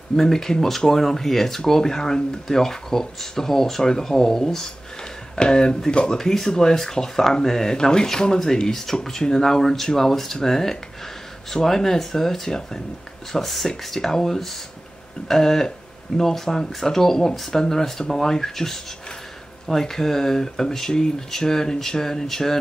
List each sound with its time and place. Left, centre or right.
0.1 s speech: centre
6.1 s speech: centre